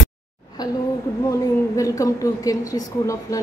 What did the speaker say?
Hello, good morning. Welcome to Chemistry School of Learning.